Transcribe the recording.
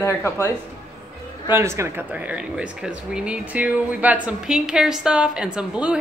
The haircut place. But I'm just gonna cut their hair anyways because we need to. We bought some pink hair stuff and some blue.